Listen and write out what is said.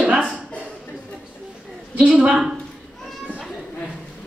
Raz. 10, 2.